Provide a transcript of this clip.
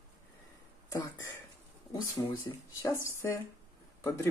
Так, у смузі. Зараз все.